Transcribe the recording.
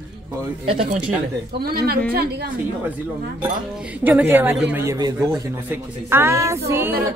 Esta es con chile. Como una Maruchan, digamos. Sí, pues sí, lo mismo. Yo me quedé Yo me llevé dos y no sé qué se hicieron. Ah, sí.